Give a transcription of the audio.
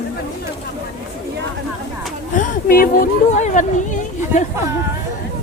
มีวุ้นด้วยวันนี้